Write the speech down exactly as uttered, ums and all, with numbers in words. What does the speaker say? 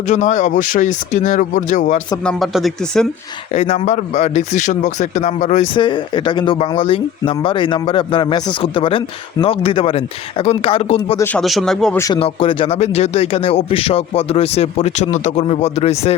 প্রয়োজন হয়, অবশ্যই স্ক্রিনের উপর যে হোয়াটসঅ্যাপ নাম্বারটা দেখতেছেন, এই নাম্বার, ডিসক্রিপশন বক্সে একটা নাম্বার রয়েছে, এটা কিন্তু বাংলা লিঙ্ক নাম্বার। এই নাম্বারে আপনারা মেসেজ করতে পারেন, নক দিতে পারেন। এখন কার কোন পদে সাজেশন লাগবে, অবশ্যই নক করে জানাবেন। যেহেতু এখানে অফিস সহায়ক পদ রয়েছে, পরিচ্ছন্নতা কর্মী পদ রয়েছে।